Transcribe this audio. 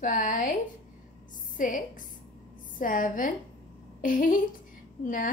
5, 6, 7, 8, 9.